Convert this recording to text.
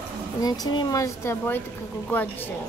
Znači, vi možete da bojite kako god želite.